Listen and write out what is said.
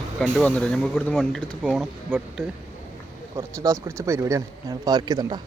കണ്ടു വന്നിട്ട് നമുക്ക് ഇവിടുന്ന് വണ്ടി എടുത്ത് പോകണം. ബട്ട് കുറച്ച് ടാസ്ക് പിടിച്ച പരിപാടിയാണ്. ഞാൻ പാർക്ക് ചെയ്തണ്ട.